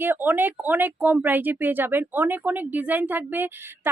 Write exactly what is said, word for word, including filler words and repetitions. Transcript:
অনেক অনেক কম প্রাইজে পেয়ে যাবেন। অনেক অনেক ডিজাইন থাকবে।